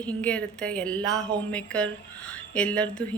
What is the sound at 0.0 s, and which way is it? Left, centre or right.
A woman's voice, centre.